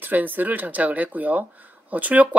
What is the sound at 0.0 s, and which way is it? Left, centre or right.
Speech, right.